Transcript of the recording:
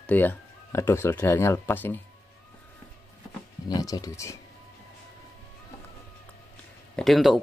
Itu ya. Aduh, soldernya lepas ini. Ini aja diuji. Jadi untuk